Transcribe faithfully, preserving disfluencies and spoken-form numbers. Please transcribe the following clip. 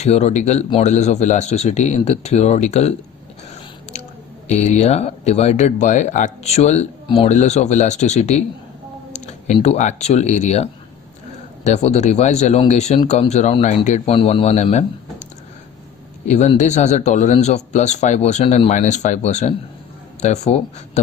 Theoretical modulus of elasticity in the theoretical area divided by actual modulus of elasticity into actual area. Therefore, the revised elongation comes around ninety-eight point one one millimeters. Even this has a tolerance of plus five percent and minus five percent. Therefore, the